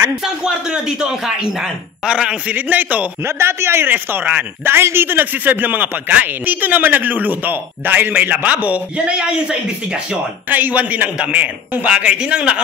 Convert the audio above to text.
Isang kwarto na dito ang kainan. Parang ang silid na ito na dati ay restaurant. Dahil dito nagsiserve ng mga pagkain, dito naman nagluluto. Dahil may lababo, yan ay ayon sa investigasyon. Kaiwan din ng damit. Ang bagay din ang